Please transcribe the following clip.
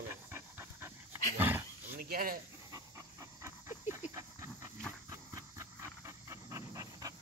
I'm gonna get it.